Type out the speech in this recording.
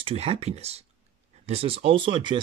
To happiness. This is also addressed.